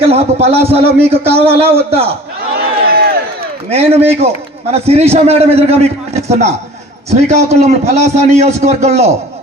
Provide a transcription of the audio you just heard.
Hub పలాసలో మీకు కావాలా వద్దా? నేను మీకు మన శిరీష మేడం ఎదురుగా మీకు మాటిస్తున్నా, శ్రీకాకుళం పలాస నియోజకవర్గంలో.